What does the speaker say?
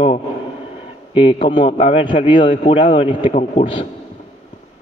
Como haber servido de jurado en este concurso.